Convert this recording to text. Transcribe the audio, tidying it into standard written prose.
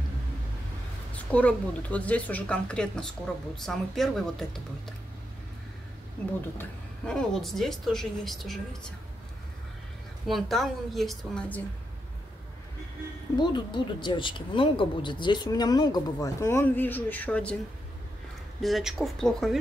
Скоро будут. Вот здесь уже конкретно скоро будут. Самый первый вот это будет. Будут. Ну, вот здесь тоже есть уже, видите. Вон там он есть, вон один. Будут, будут, девочки. Много будет. Здесь у меня много бывает. Вон вижу еще один. Без очков плохо вижу.